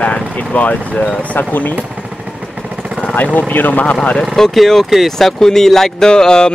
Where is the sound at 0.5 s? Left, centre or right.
Left.